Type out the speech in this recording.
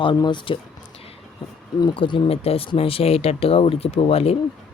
Almost కొంచెం మెత్తగా smash అయ్యేటట్టుగా ఉడికిపోవాలి.